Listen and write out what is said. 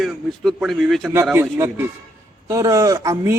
विस्तृतपणे विवेचन करावं अशी नक्कीच. तर आम्ही.